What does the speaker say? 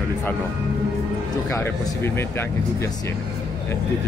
Li fanno giocare possibilmente anche tutti assieme, tutti.